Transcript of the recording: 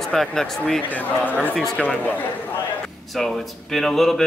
Back next week, and everything's going well. So it's been a little bit.